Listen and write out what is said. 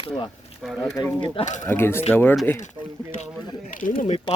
Against the world eh. Ayun, may.